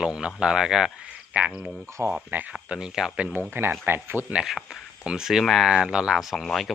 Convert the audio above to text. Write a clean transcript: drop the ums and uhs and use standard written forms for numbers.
ลงเนาะแล้วเราก็กางมุ้งครอบนะครับ ตัวนี้ก็เป็นมุ้งขนาด 8 ฟุตนะครับ ผมซื้อมาราวๆ200กว่า